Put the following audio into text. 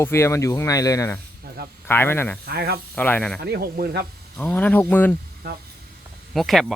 เฟียมันอยู่ข้างในเลยนั่นน่ะ นะครับ ขายไหมนั่นน่ะ ขายครับ เท่าไหร่นั่นน่ะ อันนี้60,000ครับ อ๋อ นั่น60,000 ครับ มกแคบบ่